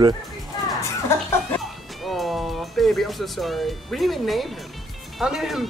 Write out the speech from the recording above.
Oh, baby, I'm so sorry. We didn't even name him. I'll name him.